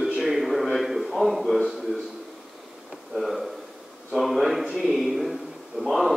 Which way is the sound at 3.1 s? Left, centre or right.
Centre.